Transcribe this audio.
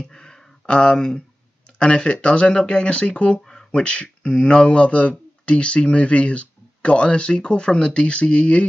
And if it does end up getting a sequel, which no other DC movie has gotten a sequel from the DCEU.